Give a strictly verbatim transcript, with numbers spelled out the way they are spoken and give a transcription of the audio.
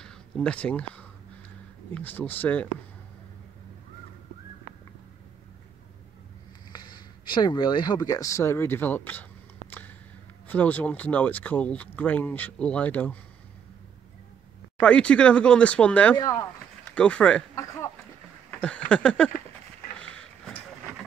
The netting, you can still see it. Shame really, I hope it gets uh, redeveloped. For those who want to know, it's called Grange Lido. Right, you two gonna have a go on this one now? We are. Go for it. I can't.